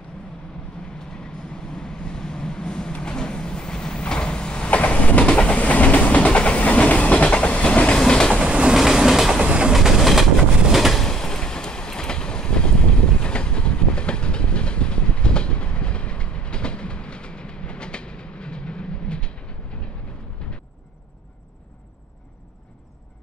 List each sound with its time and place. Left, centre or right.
1.1 s vehicle: centre
4.6 s train: left
8.5 s train: right
8.7 s train: centre
9.4 s train: right
9.8 s train: centre
11.0 s train: centre
20.4 s a sound: left